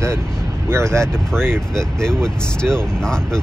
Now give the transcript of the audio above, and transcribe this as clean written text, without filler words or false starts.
We are that depraved that they would still not